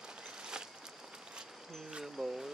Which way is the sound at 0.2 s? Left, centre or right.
Right.